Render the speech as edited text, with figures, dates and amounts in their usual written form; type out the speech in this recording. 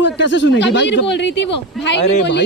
कैसे सुनेगी भाई? कबीर बोल रही थी वो, भाई नहीं बोली।